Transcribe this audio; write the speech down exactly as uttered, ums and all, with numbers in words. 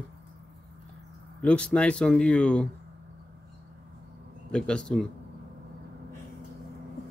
Looks nice on you, the costume.